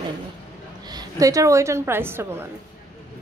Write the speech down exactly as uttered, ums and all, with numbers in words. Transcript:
তো এটার wait and প্রাইসটা বলেন।